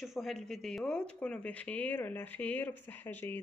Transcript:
تشوفوا هذا الفيديو تكونوا بخير وعلى خير وبصحه جيدة.